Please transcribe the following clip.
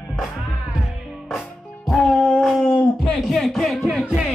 O K K K K K.